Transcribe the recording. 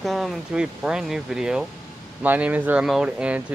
Welcome to a brand new video. My name is Mode, and